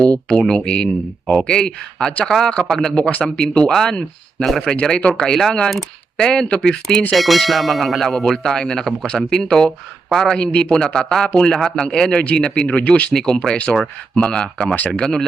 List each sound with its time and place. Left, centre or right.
0.3 s speech: centre
4.7 s speech: centre
5.3 s speech: centre
7.1 s speech: centre